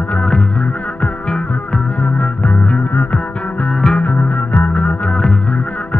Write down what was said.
(no speech)